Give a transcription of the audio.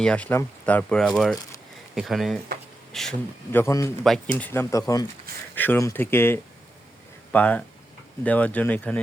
নিয়ে আসলাম। তারপর আবার এখানে যখন বাইক কিনছিলাম তখন শোরুম থেকে পা দেওয়ার জন্য এখানে।